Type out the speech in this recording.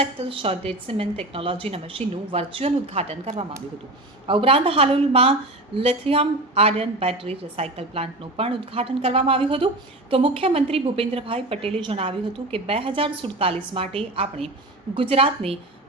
Sector shorted cement ટેકનોલોજીના મશીનનું virtual ઉદ્ઘાટન કરવામાં આવ્યું હતું. આ ઉપરાંત હાલોલમાં lithium ion battery recycle પ્લાન્ટનું પણ ઉદ્ઘાટન કરવામાં આવ્યું હતું. તો મુખ્યમંત્રી ભૂપેન્દ્રભાઈ પટેલે જણાવ્યું હતું કે 2047 માટે આપણે ગુજરાતને